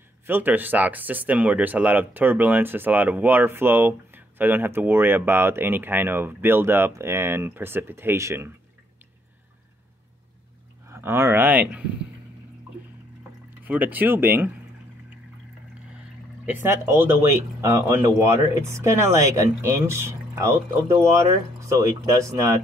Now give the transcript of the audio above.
Filtersock system where there's a lot of turbulence, there's a lot of water flow, so I don't have to worry about any kind of buildup and precipitation. All right, for the tubing, it's not all the way on the water. It's kind of like an inch out of the water, so it does not